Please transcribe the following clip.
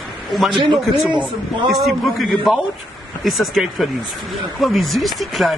Um eine Brücke zu bauen. Ist die Brücke gebaut, ist das Geld verdient. Guck mal, wie süß die Kleine.